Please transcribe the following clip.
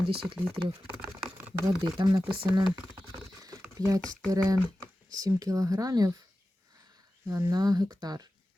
10 літрів води. Там написано 5-7 кілограмів на гектар.